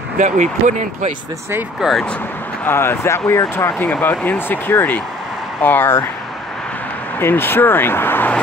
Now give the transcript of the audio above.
That we put in place, the safeguards that we are talking about in security are ensuring.